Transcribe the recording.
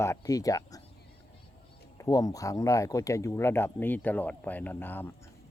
าสที่จะ ท่วมขังได้ก็จะอยู่ระดับนี้ตลอดไปนะน้ำ